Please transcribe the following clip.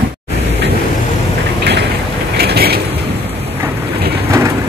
(no speech)